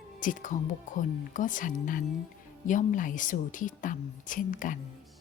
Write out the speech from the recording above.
จิตของบุคคลก็ฉันนั้นย่อมไหลสู่ที่ต่ำเช่นกัน